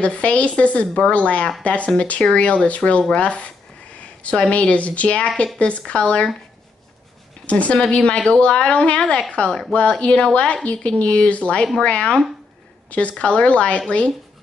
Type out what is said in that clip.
The face, this is burlap. That's a material that's real rough. So I made his jacket this color. And some of you might go, well, I don't have that color. Well, you know what? You can use light brown, just color lightly.